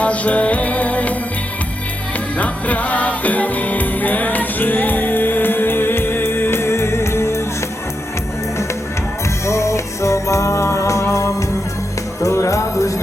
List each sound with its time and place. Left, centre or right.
0.0 s music: left
2.4 s music: left
9.5 s music: left